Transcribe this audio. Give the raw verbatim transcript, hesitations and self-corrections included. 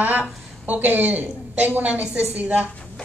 Porque tengo una necesidad.